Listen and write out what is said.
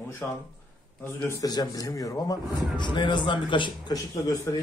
Onu şu an nasıl göstereceğim bilemiyorum ama şunu en azından bir kaşıkla göstereyim.